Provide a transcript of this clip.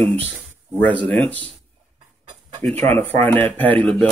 Residence. Been trying to find that Patti LaBelle.